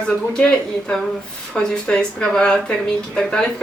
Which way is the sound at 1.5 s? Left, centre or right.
Centre.